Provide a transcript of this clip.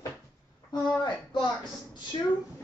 All right, box 2.